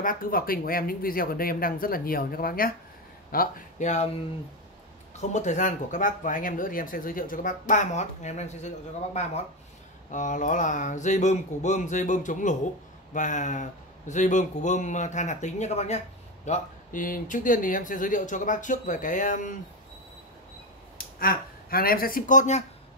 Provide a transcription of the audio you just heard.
Bác cứ vào kênh của em, những video gần đây em đăng rất là nhiều nha các bác nhé. Đó thì không mất thời gian của các bác và anh em nữa thì em sẽ giới thiệu cho các bác ba món. Ngày hôm nay em sẽ giới thiệu cho các bác ba món. Đó là dây bơm củ bơm, dây bơm chống lỗ và dây bơm củ bơm than hoạt tính nhé các bác nhé. Đó thì trước tiên thì em sẽ giới thiệu cho các bác trước về cái hàng này em sẽ ship code nhé.